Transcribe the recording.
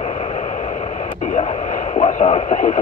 وأشارت صحيفة.